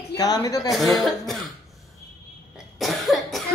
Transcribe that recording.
काम ही तो कर रहे हो।